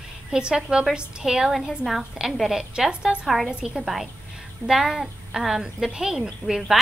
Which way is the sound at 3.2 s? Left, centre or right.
Centre.